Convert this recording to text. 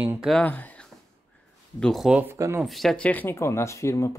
Духовка, ну, вся техника у нас фирмы.